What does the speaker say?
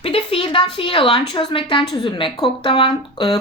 Bir de fiilden fiil olan çözmekten çözülmek, koktan